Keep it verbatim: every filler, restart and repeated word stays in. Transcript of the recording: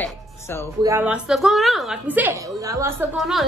So we got a lot of stuff going on. Like we said, we got a lot of stuff going on.